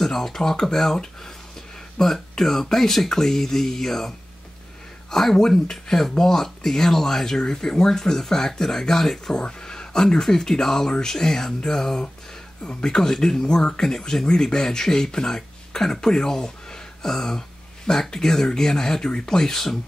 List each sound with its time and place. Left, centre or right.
0.0 s speech: centre
5.1 s speech: centre